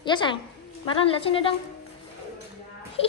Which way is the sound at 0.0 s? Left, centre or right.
Centre.